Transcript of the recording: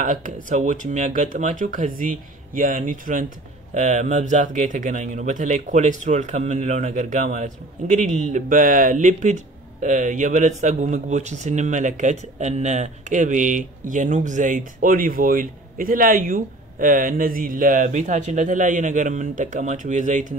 ሰዎች የሚያጋጥማቸው ከዚህ የ nutrient መብዛት ጋር የተገናኙ ነው። በተለይ ኮሌስትሮል ከምንለው ነገር ጋር ማለት ነው። እንግዲህ በ lipid የበለጸጉ ምግቦችን ስንመለከት እነ ቅቤ፣ የኑግ ዘይት፣ olive oil፣ የተለያዩ እነዚህ ለቤታችን ለተለያየ ነገር የምንጠቀማቸው የዘይት።